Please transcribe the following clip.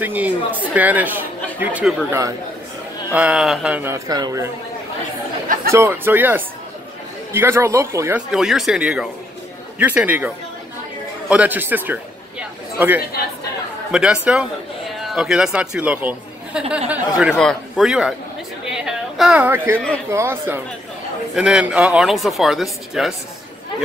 Singing Spanish YouTuber guy. I don't know, it's kind of weird. So yes, you guys are all local, yes? Well, you're San Diego. You're San Diego. Oh, that's your sister. Yeah. Okay. Modesto. Modesto? Yeah. Okay, that's not too local. That's pretty far. Where are you at? Mission Viejo. Oh, okay, local, awesome. And then Arnold's the farthest, yes.